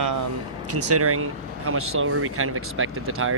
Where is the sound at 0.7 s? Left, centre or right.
Right.